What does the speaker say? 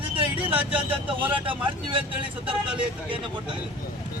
ಇಡೀ ರಾಜ್ಯಾದ್ಯಂತ ಹೋರಾಟ ಮಾಡ್ತೀವಿ ಅಂತೇಳಿ ಸಂದರ್ಭದಲ್ಲಿ ಎಚ್ಚರಿಕೆಯನ್ನು ಕೊಡ್ತಾ ಇದ್ದೀವಿ.